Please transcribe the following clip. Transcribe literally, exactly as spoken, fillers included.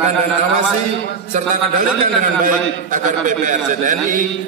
Dan awasi serta kendalikan dengan baik agar P P R C T N I.